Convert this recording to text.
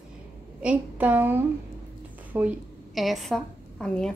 Então, foi essa a minha.